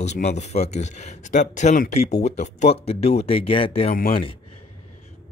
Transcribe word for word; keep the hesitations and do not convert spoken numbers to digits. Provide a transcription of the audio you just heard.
Those motherfuckers. Stop telling people what the fuck to do with their goddamn money.